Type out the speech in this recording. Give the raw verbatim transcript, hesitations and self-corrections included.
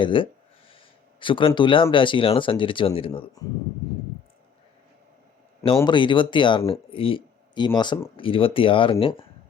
ശുക്രൻ തുലാം രാശിയിലാണ് സഞ്ചരിച്ചു വന്നിരുന്നത്. നവംബർ ഇരുപത്തിയാറിന്, ഈ ഈ മാസം ഇരുപത്തിയാറിന്.